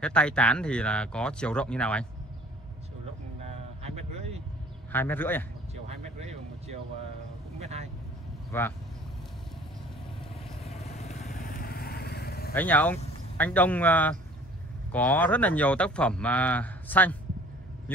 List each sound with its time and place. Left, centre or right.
0.0 s speech: centre
3.4 s a sound: centre
4.9 s speech: centre
6.1 s a sound: centre
7.5 s vehicle: centre
8.5 s speech: centre
10.6 s vehicle: centre
12.5 s speech: centre